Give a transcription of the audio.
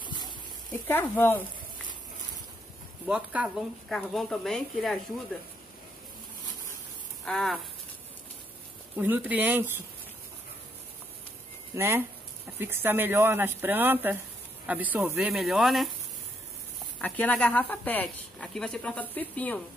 E carvão. Boto carvão também, que ele ajuda a os nutrientes, né? A fixar melhor nas plantas, absorver melhor, né? Aqui é na garrafa PET. Aqui vai ser plantado pepino.